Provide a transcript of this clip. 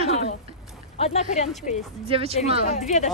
Одна коряночка есть. Девочек мало. Две даже.